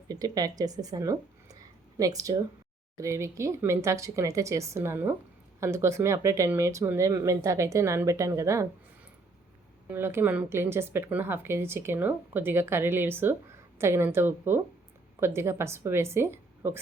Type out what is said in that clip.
పెట్టి ప్యాక్ చేసేసాను. నెక్స్ట్ గ్రేవీకి మెంతాకు చికెన్ అయితే చేస్తున్నాను. అందుకోసమే అప్పుడే 10 మినిట్స్ ముందే మెంతాకు అయితే నానబెట్టాను కదా. లోకి మనం క్లీన్ చేసి పెట్టుకున్న half KG chicken, కొద్దిగా కర్రీ లీవ్స్, తగినంత ఉప్పు, కొద్దిగా పసుపు వేసి.